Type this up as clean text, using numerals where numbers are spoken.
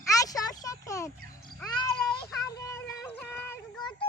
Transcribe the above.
আর সর্ষে ক্ষেত। আর এইখানে।